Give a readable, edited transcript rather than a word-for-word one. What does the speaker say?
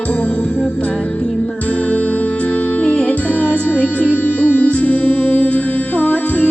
องค์พระปฏิมา เมตตาช่วยคิดอุ้มชู ขอที่